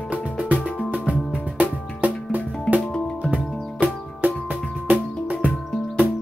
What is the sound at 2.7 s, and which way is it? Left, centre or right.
Music, left.